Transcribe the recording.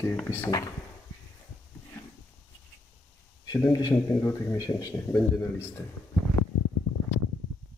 UPC. 75 zł miesięcznie będzie na listy.